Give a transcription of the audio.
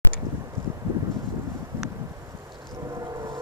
(no speech)